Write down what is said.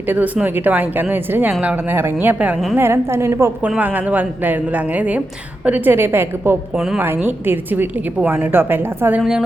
പിറ്റേ ദിവസം നോക്കിയിട്ട് വാങ്ങിക്കാമെന്ന് വെച്ചിട്ട് ഞങ്ങൾ അവിടെ നിന്ന് ഇറങ്ങി. അപ്പോൾ ഇറങ്ങുന്ന നേരം തനുവിന് പോപ്കോൺ വാങ്ങാമെന്ന് പറഞ്ഞിട്ടുണ്ടായിരുന്നല്ലോ. അങ്ങനെ ഇതേ ഒരു ചെറിയ പാക്ക് പോപ്കോണും വാങ്ങി തിരിച്ച് വീട്ടിലേക്ക് പോവാണ് കേട്ടോ. അപ്പോൾ എല്ലാ സാധനങ്ങളും ഞങ്ങൾ